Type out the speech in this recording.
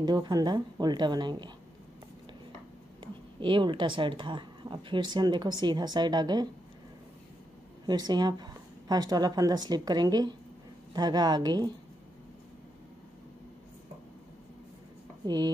दो फंदा उल्टा बनाएंगे। ये उल्टा साइड था। अब फिर से हम देखो सीधा साइड आ गए। फिर से यहाँ फर्स्ट वाला फंदा स्लिप करेंगे, धागा आगे।